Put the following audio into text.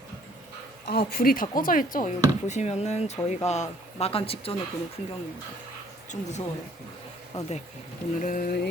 아, 불이 다 꺼져 있죠? 여기 보시면은 저희가 마감 직전에 보는 풍경입니다. 좀 무서워요. 아, 네. 오늘은.